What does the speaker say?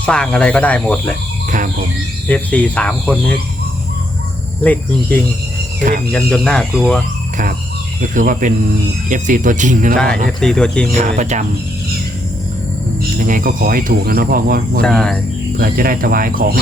สร้างอะไรก็ได้หมดเลย ครับผม FC 3คนนี้ เล่นจริงๆเล่นยันจนน่ากลัว ครับ ก็คือว่าเป็น FC ตัวจริงนะ ใช่ พ่อเนาะ FC ตัวจริงเลย ขาประจำยังไงก็ขอให้ถูกนะเนาะพ่องวด ใช่ นี้เผื่อจะได้ถวายของให้